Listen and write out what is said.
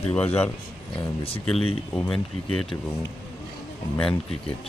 Bazar basically women cricket এবং man cricket.